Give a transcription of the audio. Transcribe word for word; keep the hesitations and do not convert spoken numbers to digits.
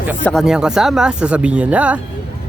Sa kanyang kasama, sasabihin niya na.